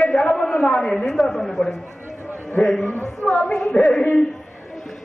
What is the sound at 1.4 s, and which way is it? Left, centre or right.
Speech, centre.